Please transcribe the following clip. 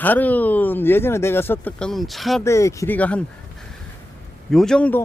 다른 예전에 내가 썼던 거는 차대의 길이가 한 요 정도.